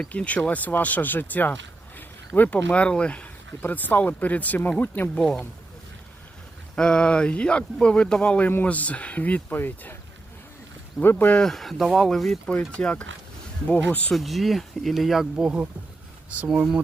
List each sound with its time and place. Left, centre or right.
0.1 s speech: centre
2.0 s a sound: left
2.7 s speech: centre
5.1 s speech: centre
6.7 s speech: centre; by 10.0 s left
11.0 s speech: left
11.3 s speech: centre
12.5 s speech: centre
14.1 s speech: centre